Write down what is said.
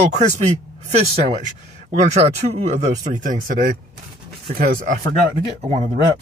Crispy fish sandwich. We're going to try two of those three things today because I forgot to get one of the wraps.